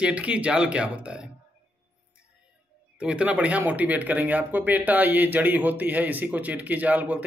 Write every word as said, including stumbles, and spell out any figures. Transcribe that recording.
चेटकी जाल क्या होता है? तो इतना बढ़िया मोटिवेट करेंगे आपको, बेटा ये जड़ी होती है, इसी को चेटकी जाल बोलते।